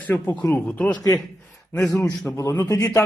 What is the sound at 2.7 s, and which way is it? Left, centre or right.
Speech, left.